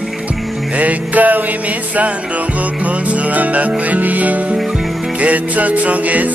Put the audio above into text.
Eka wimisa ndrongo kozo amba kweli, ketso tsongeza.